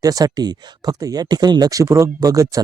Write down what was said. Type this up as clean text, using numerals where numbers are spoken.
त्यासाठी फक्त या ठिकाणी लक्षपूर्वक बघत चला.